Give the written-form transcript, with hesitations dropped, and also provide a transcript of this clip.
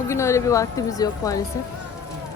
Bugün öyle bir vaktimiz yok maalesef.